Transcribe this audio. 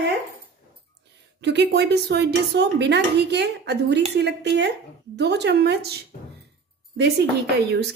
है, क्योंकि कोई भी स्वीट डिश हो बिना घी के अधूरी सी लगती है। 2 चम्मच देसी घी का यूज।